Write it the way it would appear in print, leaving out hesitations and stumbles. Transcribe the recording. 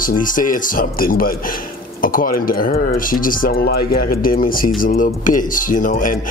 He said something, but according to her, she just don't like Akademiks. He's a little bitch, you know. And